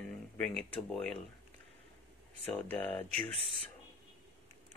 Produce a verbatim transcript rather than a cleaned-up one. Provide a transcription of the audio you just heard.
Bring it to boil so the juice.